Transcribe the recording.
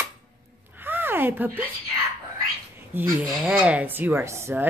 Hi, puppy. Yes, you are such.